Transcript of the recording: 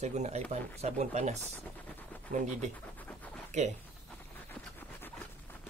Saya guna air sabun panas mendidih. Okey.